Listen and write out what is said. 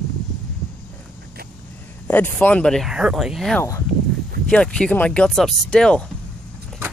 I had fun, but it hurt like hell. I feel like puking my guts up still.